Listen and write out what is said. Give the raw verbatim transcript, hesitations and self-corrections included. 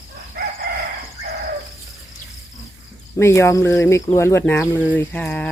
ไม่ยอมเลยไม่กลัวลวดน้ำเลยค่ะ